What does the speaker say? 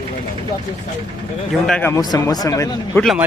घेऊन टाका मोसम मोसम. कुठला माल?